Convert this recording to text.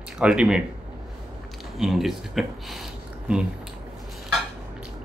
Ultimate.